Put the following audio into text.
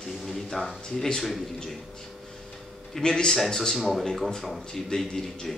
Militanti e i suoi dirigenti. Il mio dissenso si muove nei confronti dei dirigenti.